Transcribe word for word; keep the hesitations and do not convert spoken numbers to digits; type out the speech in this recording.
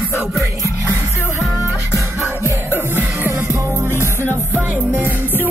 So pretty. Too hot, hot, yeah. Call the police and a fireman. Too